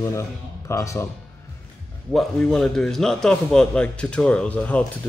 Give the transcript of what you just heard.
Want to pass on. What we want to do is not talk about like tutorials or how to do.